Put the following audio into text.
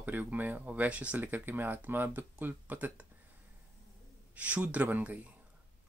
युग में, और वैश्य से लेकर के मैं आत्मा बिल्कुल पतित शूद्र बन गई।